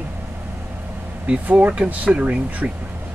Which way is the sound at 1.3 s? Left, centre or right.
Right.